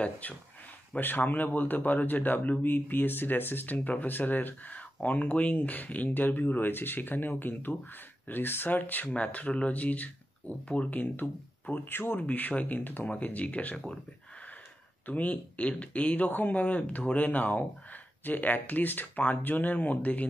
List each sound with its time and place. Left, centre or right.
0.0 s speech: left
0.9 s speech: left
15.0 s speech: left